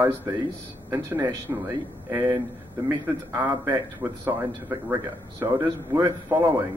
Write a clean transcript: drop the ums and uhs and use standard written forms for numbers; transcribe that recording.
These internationally, and the methods are backed with scientific rigour. So it is worth following.